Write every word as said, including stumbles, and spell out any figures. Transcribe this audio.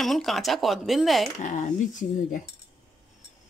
এমন কাঁচা কদবেল দেয়। হ্যাঁ, বিচ্ছিরি হয়ে যায়।